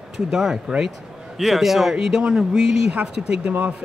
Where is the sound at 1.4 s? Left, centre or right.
Centre.